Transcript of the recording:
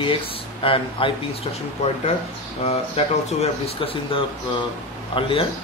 and IP instruction pointer, that also we have discussed in the earlier.